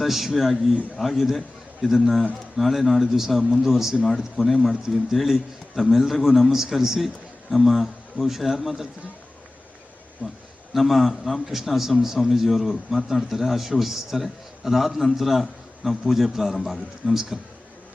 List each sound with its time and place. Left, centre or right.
0.0 s a man's voice: centre
6.5 s a man's voice: centre
10.2 s a man's voice: left
10.8 s a man's voice: centre